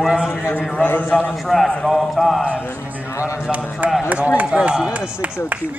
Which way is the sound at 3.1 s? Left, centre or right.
Left.